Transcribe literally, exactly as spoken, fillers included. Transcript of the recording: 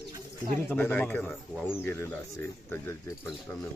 नाही, ऐका ना, वाहून गेलेलं असेल त्याचे जे पंचनामे.